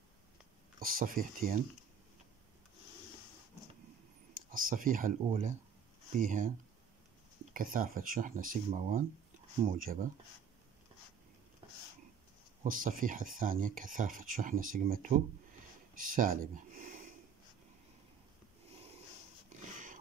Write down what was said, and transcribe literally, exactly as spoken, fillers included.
الصفيحتين، الصفيحة الأولى بها كثافة شحنة سيجما واحد موجبة، والصفيحة الثانية كثافة شحنة سيجما اثنين سالبة.